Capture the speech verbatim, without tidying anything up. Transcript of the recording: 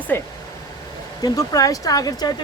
আছে, কিন্তু প্রাইসটা আগের চাইতে।